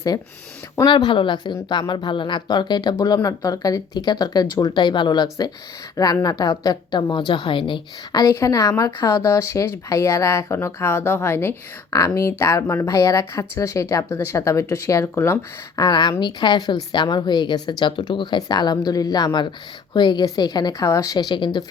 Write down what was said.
ওনার ভালো লাগছে, কিন্তু আমার ভালো না। আর তরকারিটা বললাম না, তরকারির থেকে তরকারির ঝোলটাই ভালো লাগছে, রান্নাটা অত একটা মজা হয় নাই। আর এখানে আমার খাওয়া দাওয়া শেষ, ভাইয়ারা এখনও খাওয়া দাওয়া হয় নাই। আমি তার মানে ভাইয়ারা খাচ্ছিল, সেটা আপনাদের সাথে আমি একটু শেয়ার করলাম। আর আমি খাইয়া ফেলছি, আমার হয়ে গেছে, যতটুকু খাইছি আলহামদুলিল্লাহ আমার হয়ে গেছে। এখানে খাওয়ার শেষে কিন্তু।